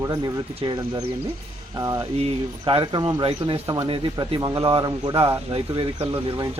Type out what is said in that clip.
కూడా నివృత్తి చేయడం జరిగింది. ఈ కార్యక్రమం రైతు నేస్తం అనేది ప్రతి మంగళవారం కూడా రైతు వేదికల్లో నిర్వహించ.